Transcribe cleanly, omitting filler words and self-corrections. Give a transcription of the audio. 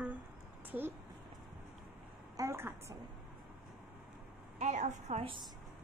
Tape and cotton. And of course,